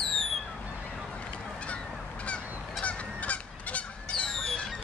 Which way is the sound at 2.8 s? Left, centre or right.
Left.